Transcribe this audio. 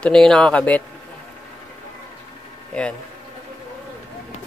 Ito na yung nakakabit. Ayan.